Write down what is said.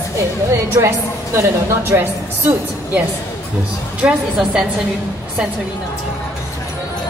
Dress. No, not dress. Suit. Yes. Yes. Dress is a Santorina.